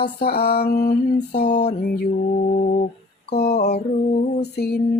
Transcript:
สังซ่อนอยู่ก็รู้สิ้น